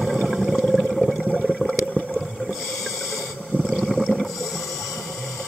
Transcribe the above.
(no speech)